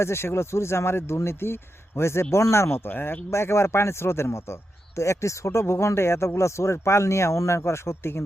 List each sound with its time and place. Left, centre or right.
0.0 s speech: left